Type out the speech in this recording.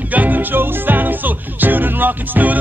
Gun control, sound and soul, shooting rockets to the